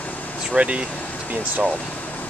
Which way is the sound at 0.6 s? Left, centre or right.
Right.